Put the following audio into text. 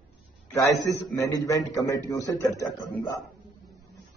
Crisis management कमेटियों से चर्चा करूंगा।